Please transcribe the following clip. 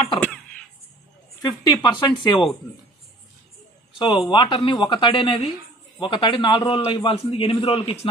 Water 50% save అవుతుంది. So వాటర్ని ఒక తడి అనేది, ఒక తడి 4 రోజుల్లో ఇవ్వాల్సింది 8 రోజులకి ఇచ్చిన.